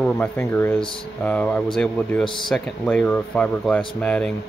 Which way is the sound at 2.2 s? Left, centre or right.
Left.